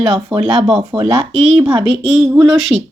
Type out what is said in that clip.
লফলা, বফলা, এইভাবে এইগুলো শিখতে।